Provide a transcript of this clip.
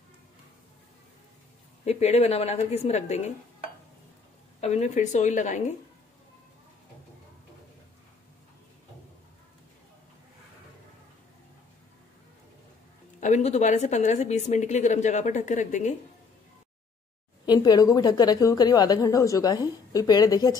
ये पेड़े बना बना करके इसमें रख देंगे। अब इनमें फिर से ऑयल लगाएंगे। अब इनको दोबारा से 15 से 20 मिनट के लिए गर्म जगह पर ढक के रख देंगे। इन पेड़ों को भी ढक कर रखे हुए करीब आधा घंटा हो चुका है। ये पेड़े देखिए अच्छे।